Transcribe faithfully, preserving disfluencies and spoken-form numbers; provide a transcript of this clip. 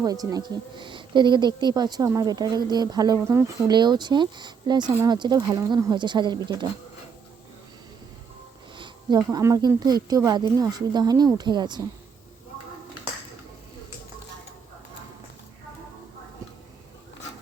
হয়েছে নাকি। তো এদিকে দেখতেই পাচ্ছ আমার বেটার দিয়ে ভালো মতন ফুলেওছে, প্লাস আমার হচ্ছে এটা ভালো মতন হয়েছে সাজের পিঠেটা। যখন আমার কিন্তু একটুও বাঁধেনি, অসুবিধা হয়নি, উঠে গেছে।